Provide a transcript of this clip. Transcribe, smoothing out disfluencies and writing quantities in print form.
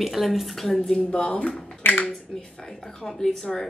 Elemis cleansing balm. Cleanse me face. I can't believe, sorry,